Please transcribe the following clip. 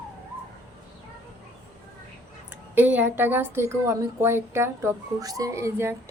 এই একটা গাছ থেকেও আমি কয়েকটা টব করছি, এই যে একটা।